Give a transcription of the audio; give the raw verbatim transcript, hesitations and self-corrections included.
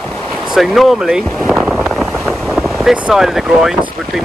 So normally, this side of the groins would be